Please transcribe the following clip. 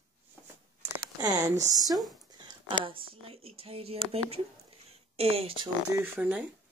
And so, a slightly tidier bedroom. It'll do for now.